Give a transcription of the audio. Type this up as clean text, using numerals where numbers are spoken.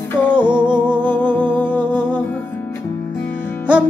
For.